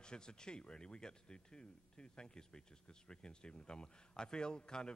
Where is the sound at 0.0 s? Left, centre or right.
Left.